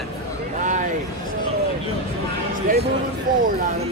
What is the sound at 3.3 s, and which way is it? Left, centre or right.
Speech, right.